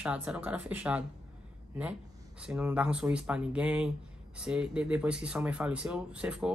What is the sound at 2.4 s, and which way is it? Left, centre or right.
Speech, centre.